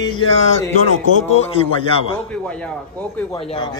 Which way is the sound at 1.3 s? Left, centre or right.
Centre.